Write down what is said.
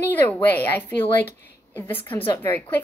Either way, I feel like this comes out very quick.